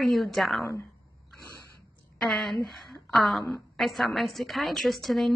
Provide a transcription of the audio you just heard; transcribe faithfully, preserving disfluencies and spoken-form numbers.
You down. And um, I saw my psychiatrist today.